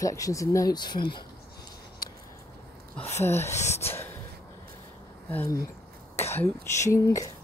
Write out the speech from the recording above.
Reflections and notes from my first coaching.